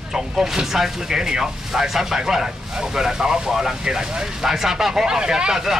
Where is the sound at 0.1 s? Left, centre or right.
Centre.